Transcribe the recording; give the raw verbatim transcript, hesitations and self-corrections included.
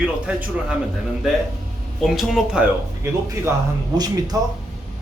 위로 탈출을 하면 되는데 엄청 높아요. 이게 높이가 한 오십 미터?